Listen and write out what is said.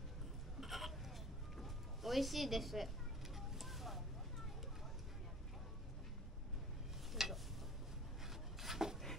美味しいです。